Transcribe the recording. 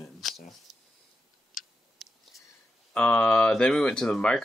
And stuff. Then we went to the